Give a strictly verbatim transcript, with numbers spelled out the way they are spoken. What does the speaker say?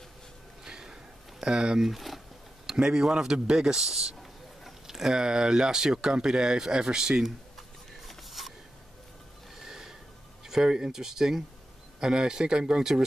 Um, maybe one of the biggest uh, Lasiocampidae I've ever seen. Very interesting, and I think I'm going to